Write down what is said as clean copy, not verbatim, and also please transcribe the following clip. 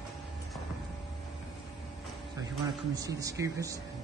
So if you want to come and see the scubas,